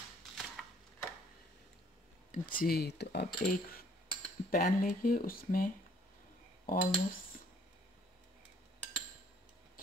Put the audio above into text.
जी। तो अब एक पैन लेके उसमें ऑलमोस्ट।